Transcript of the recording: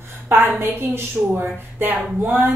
By making sure that one